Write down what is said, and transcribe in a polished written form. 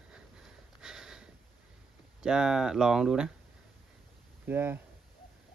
จะลองดูนะ เพื่อ